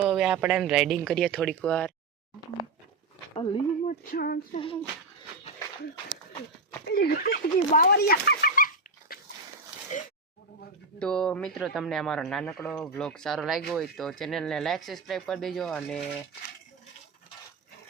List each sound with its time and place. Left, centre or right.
0.0 s a man's voice: centre
3.3 s speech: left
4.0 s a sound: left
4.5 s speech: left
6.8 s speech: left
11.0 s a man's voice: centre